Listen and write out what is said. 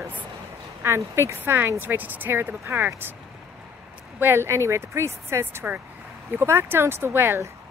And big fangs ready to tear them apart. Well, anyway, the priest says to her, you go back down to the well.